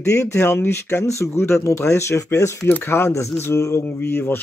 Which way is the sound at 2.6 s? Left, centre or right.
Left.